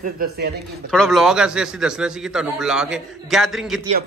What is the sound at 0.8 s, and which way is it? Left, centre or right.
A man's voice, centre.